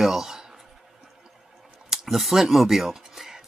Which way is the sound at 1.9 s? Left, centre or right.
Centre.